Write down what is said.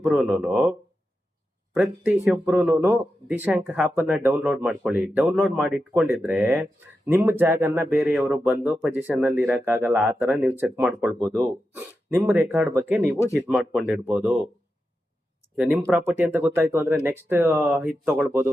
ಪ್ರತಿಯೊಬ್ರು ದಿಶಾಂಕ್ ಆ್ಯಪನ್ನು ಡೌನ್ಲೋಡ್ ಮಾಡ್ಕೊಳ್ಳಿ. ಡೌನ್ಲೋಡ್ ಮಾಡಿ ಇಟ್ಕೊಂಡಿದ್ರೆ ನಿಮ್ಮ ಜಾಗನ ಬೇರೆಯವರು ಬಂದು ಪೊಸಿಷನ್ ಅಲ್ಲಿ ಇರೋಕ್ಕಾಗಲ್ಲ, ಆ ಥರ ನೀವು ಚೆಕ್ ಮಾಡ್ಕೊಳ್ಬೋದು. ನಿಮ್ಮ ರೆಕಾರ್ಡ್ ಬಗ್ಗೆ ನೀವು ಇದು ಮಾಡ್ಕೊಂಡಿರ್ಬೋದು. ಈಗ ನಿಮ್ಮ ಪ್ರಾಪರ್ಟಿ ಅಂತ ಗೊತ್ತಾಯ್ತು ಅಂದ್ರೆ ನೆಕ್ಸ್ಟ್ ಇದು ತಗೊಳ್ಬೋದು.